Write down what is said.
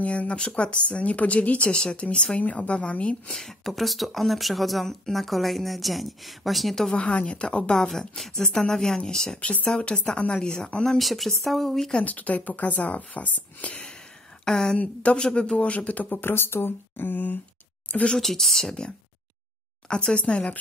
Na przykład nie podzielicie się tymi swoimi obawami, po prostu one przechodzą na kolejny dzień. Właśnie to wahanie, te obawy, zastanawianie się, przez cały czas ta analiza, ona mi się przez cały weekend tutaj pokazała w Was. Dobrze by było, żeby to po prostu wyrzucić z siebie. A co jest najlepsze?